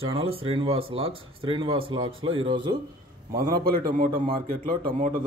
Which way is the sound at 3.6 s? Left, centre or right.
Right.